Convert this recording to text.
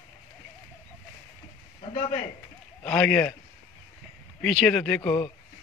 आ गया, पीछे तो देखो।